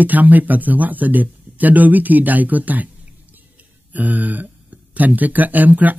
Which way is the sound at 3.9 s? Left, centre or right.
Right.